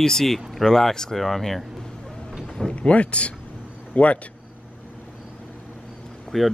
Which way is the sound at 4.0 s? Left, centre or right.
Left.